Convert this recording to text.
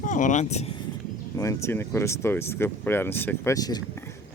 А вранці млинці не користуються такою популярністю, як ввечері.